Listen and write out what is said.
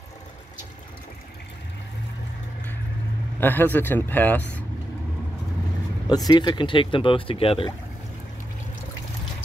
A hesitant pass. Let's see if it can take them both together.